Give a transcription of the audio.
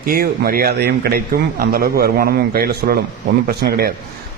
மரியாதையும் கிடைக்கும், அந்த அளவுக்கு வருமானமும் உங்க கையில் சொல்லலும், ஒன்றும் பிரச்சனை கிடையாது.